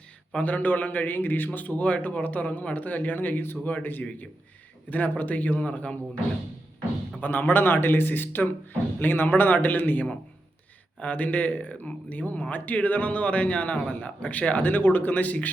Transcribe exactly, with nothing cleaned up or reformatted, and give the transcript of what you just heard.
പന്ത്രണ്ട് കൊല്ലം കഴിയും, ഗ്രീഷ്മ സുഖമായിട്ട് പുറത്തിറങ്ങും, അടുത്ത കല്യാണം കഴിക്കും, സുഖമായിട്ട് ജീവിക്കും. ഇതിനപ്പുറത്തേക്കൊന്നും നടക്കാൻ പോകുന്നില്ല. അപ്പം നമ്മുടെ നാട്ടിലെ സിസ്റ്റം അല്ലെങ്കിൽ നമ്മുടെ നാട്ടിലെ നിയമം, അതിന്റെ നിയമം മാറ്റി എഴുതണമെന്ന് പറയാൻ ഞാൻ ആളല്ല. പക്ഷേ അതിന് കൊടുക്കുന്ന ശിക്ഷ.